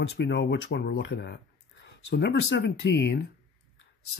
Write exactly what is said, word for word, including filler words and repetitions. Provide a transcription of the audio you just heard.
Once we know which one we're looking at. So number seventeen.